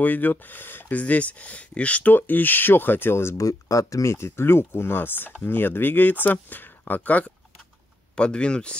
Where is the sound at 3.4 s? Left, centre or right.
Left.